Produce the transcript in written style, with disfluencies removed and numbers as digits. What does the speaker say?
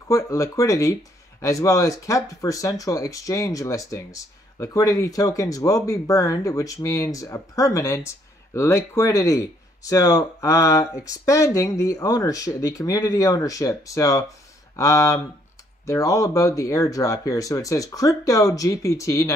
liquidity, as well as kept for central exchange listings. Liquidity tokens will be burned, which means a permanent liquidity. So expanding the ownership, the community ownership. So they're all about the airdrop here. So it says CryptoGPT.